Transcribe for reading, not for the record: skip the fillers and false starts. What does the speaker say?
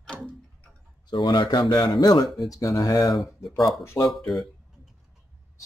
So when I come down and mill it, it's going to have the proper slope to it.